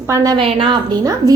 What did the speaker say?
பண்ண வேணாம் அப்படின்னா.